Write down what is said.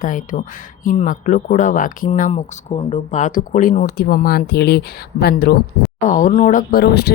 ಆಯಿತು. ಇನ್ನು ಮಕ್ಕಳು ಕೂಡ ವಾಕಿಂಗ್ನ ಮುಗಿಸ್ಕೊಂಡು ಬಾತುಕೋಳಿ ನೋಡ್ತೀವಮ್ಮ ಅಂಥೇಳಿ ಬಂದರು. ಅವ್ರು ನೋಡೋಕೆ ಬರೋಷ್ಟರಲ್ಲಿ.